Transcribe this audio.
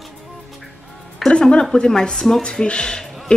So this, I'm gonna put in my smoked fish.